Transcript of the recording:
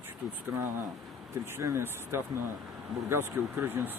От страна на тричленен състав на Бургаския окръжен